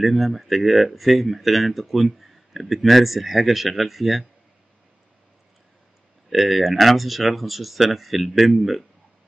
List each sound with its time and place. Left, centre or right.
0.0 s speech: centre
6.3 s speech: centre